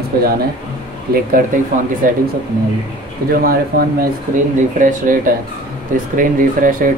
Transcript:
पे जाना है। क्लिक करते ही फ़ोन की सेटिंग्स ओपन होगी। तो जो हमारे फ़ोन में screen refresh rate है, तो screen refresh rate.